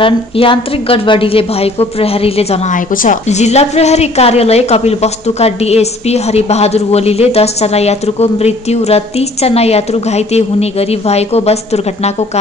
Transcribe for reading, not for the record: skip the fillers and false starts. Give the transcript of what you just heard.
यान्त्रिक गडबडीले भएको प्रहरीले जनाएको छ। जिल्ला प्रहरी कार्यालय कपिलवस्तुका डीएसपी हरिबहादुर ओलीले 10 जना यात्रुको मृत्यु र 30 जना यात्रु घाइते हुने गरी भएको बस दुर्घटनाको।